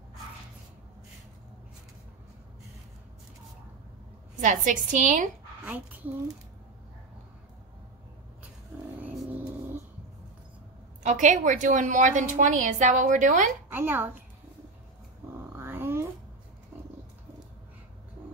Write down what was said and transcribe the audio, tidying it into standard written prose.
Is that 16? 19, 20. Okay, we're doing more than 20. Is that what we're doing? I know. 1, 23.